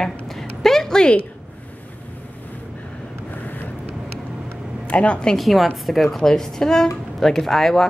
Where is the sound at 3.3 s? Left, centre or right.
Left.